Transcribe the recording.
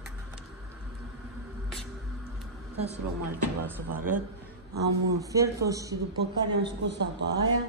Hai să luăm altceva să vă arăt. Am fiert-o și după care am scos apa aia.